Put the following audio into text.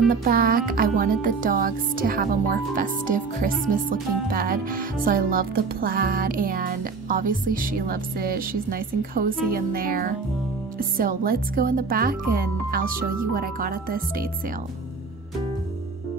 In the back, I wanted the dogs to have a more festive Christmas looking bed, so I love the plaid, and obviously she loves it. She's nice and cozy in there. So let's go in the back and I'll show you what I got at the estate sale.